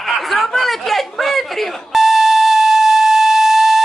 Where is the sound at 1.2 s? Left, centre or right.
Centre.